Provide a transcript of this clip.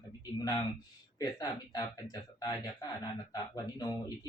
samitiṃ vanaṃ. Vessāmittā pañcasatā, yakkhā nānattavaṇṇino,